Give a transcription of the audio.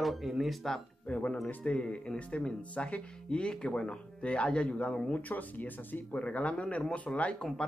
En este mensaje y que bueno, te haya ayudado mucho. Si es así, pues regálame un hermoso like, comparte.